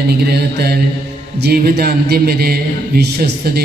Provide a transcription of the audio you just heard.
അനുഗ്രഹത്താൽ ജീവിതാന്ത്യം വരെ വിശ്വസ്തത.